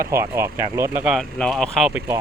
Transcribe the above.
ถอดออกจากรถแล้วก็เราเอาเข้าไปกอง